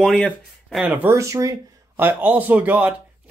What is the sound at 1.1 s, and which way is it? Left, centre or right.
Speech, right.